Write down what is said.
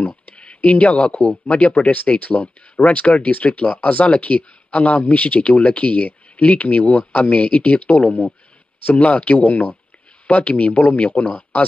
India ghakhu Madhya Pradesh State lo Rajgarh District lo aza lakhi anga mishi chekeu lakhi ye likimi wu ame itihi kutolomu sümla keu ghenguno pa kimi bolomi qono.